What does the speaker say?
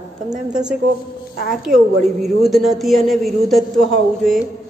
તમને એમ થશે કે આ કેવું વળી, વિરુદ્ધ નથી અને વિરુદ્ધત્વ હોવું જોઈએ.